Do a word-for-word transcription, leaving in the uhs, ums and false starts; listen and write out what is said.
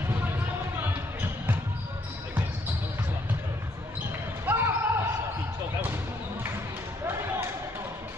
Like this. That was a sloppy toe. Sloppy toe. That was.